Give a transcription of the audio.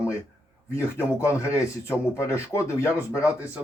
В їхньому конгресі цьому перешкодив, я розбиратися.